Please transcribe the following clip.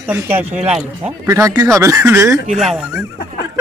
तम क्या सोइला छ? पिठा की साबे ले? की लाला?